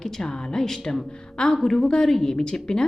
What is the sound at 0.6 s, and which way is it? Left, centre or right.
Speech, centre.